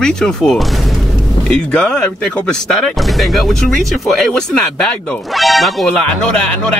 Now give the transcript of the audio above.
Reaching for? You good? Everything copacetic? Everything good? What you reaching for? Hey, what's in that bag though? Not gonna lie, I know that.